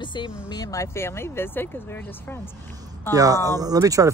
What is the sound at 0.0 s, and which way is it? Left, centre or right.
Speech, centre.